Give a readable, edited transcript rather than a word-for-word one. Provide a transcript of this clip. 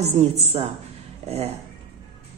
Разница.